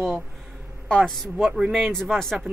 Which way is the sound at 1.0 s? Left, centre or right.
Centre.